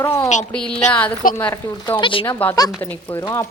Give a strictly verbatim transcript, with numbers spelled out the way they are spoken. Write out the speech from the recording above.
அப்புறம் அப்படி இல்லை அதுக்கு மிரட்டி விட்டோம் அப்படின்னா பாத்ரூம் தண்ணிக்கு போயிடும்.